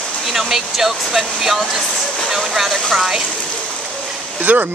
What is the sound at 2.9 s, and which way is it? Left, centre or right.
Speech, centre.